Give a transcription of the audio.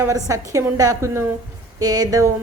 അവർ സഖ്യമുണ്ടാക്കുന്നു. Edom.